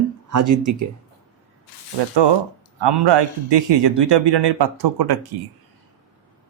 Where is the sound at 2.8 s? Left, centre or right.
Right.